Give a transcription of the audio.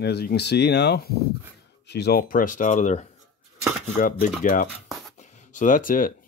And as you can see now, she's all pressed out of there. We got big gap. So that's it.